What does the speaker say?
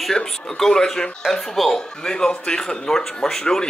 Chips, een colaatje en voetbal. Nederland tegen Noord-Macedonië.